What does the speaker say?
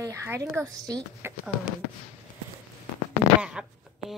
A hide and go seek map.